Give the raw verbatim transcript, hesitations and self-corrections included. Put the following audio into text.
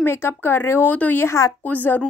Makeup कर रहे हो तो ये हैक को ज़रूर।